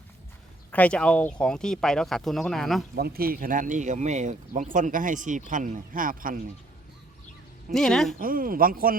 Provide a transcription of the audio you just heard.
ใครจะเอาของที่ไปแล้วขาดทุนเนาะคุณอาเนาะ บางที่ขนาดนี้ก็ไม่บางคนก็ให้4,000 5,000 นี่นะ บางคน